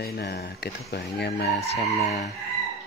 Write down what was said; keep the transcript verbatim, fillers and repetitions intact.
Đây là kết thúc của anh em xem.